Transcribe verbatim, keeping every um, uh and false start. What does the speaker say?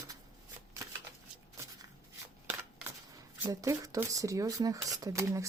Для тих, хто в серйозних стабільних.